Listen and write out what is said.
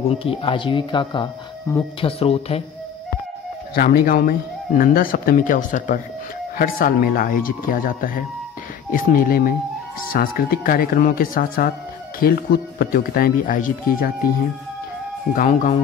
लोगों की आजीविका का मुख्य स्रोत है। रामणी गांव में नंदा सप्तमी के अवसर पर हर साल मेला आयोजित किया जाता है। इस मेले में सांस्कृतिक कार्यक्रमों के साथ साथ खेलकूद प्रतियोगिताएं भी आयोजित की जाती हैं। गांव-गांव।